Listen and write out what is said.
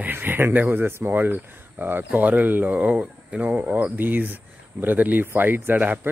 And there was a small quarrel, or, you know, or these brotherly fights that happened.